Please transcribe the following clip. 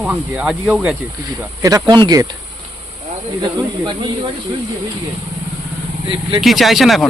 ভাঙছে, আজকেও গেছে কিছুটা। এটা কোন গেট? কি চাইছেন এখন?